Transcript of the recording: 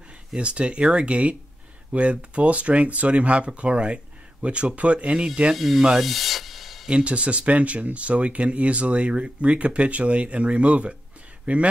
Is to irrigate with full-strength sodium hypochlorite, which will put any dentin mud into suspension so we can easily recapitulate and remove it. Remember,